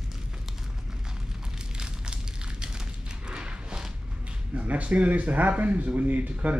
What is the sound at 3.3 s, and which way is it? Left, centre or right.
Horse, right.